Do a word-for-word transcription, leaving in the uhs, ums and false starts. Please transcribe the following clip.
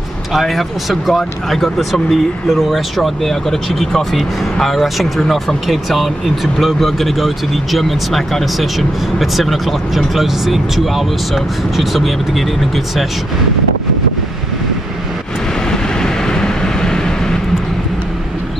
I have also got, I got this from the little restaurant there. I got a cheeky coffee, uh, rushing through now from Cape Town into Blouberg. Gonna go to the gym and smack out a session at seven o'clock. Gym closes in two hours, so should still be able to get in a good session.